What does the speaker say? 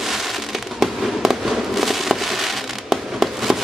(no speech)